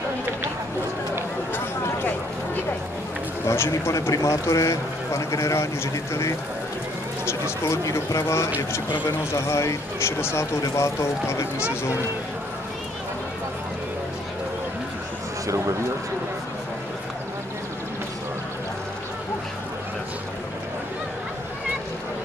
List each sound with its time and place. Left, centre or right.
1.5 s a sound: left
3.4 s speech: left
7.2 s speech: left
15.4 s speech: right